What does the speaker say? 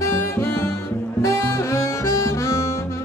(no speech)